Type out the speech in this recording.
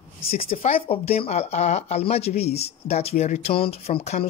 65 of them are Almajiris that were returned from Kano